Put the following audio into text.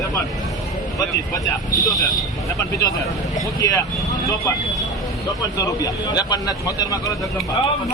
53, 25, 50, 75, 53, 75, 71, 54, 5400 રૂપિયા. 53 ના 76માં કરો જગદંબા.